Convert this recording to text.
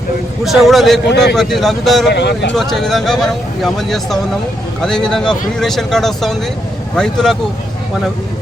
పురుష కూడా లేకుండా ప్రతి లబ్ధిదారులకు ఇల్లు వచ్చే విధంగా మనం అమలు చేస్తూ ఉన్నాము. అదేవిధంగా free ration card వస్తూ ఉంది. రైతులకు మన.